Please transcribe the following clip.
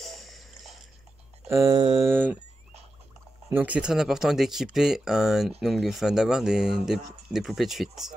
Donc c'est très important d'équiper un, donc, enfin, d'avoir des poupées de fuite.